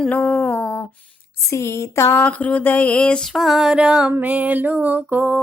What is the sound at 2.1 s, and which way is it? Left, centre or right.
Mantra, left.